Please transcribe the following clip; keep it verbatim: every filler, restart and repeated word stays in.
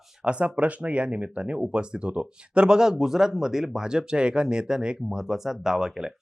असा प्रश्न या निमित्ताने उपस्थित होतो. तर बघा, गुजरातमधील भाजपच्या एका नेत्याने एक महत्त्वाचा दावा केलाय.